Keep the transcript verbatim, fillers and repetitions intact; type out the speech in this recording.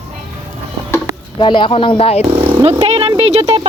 Gali ako ng dait. Nood kayo ng video, te.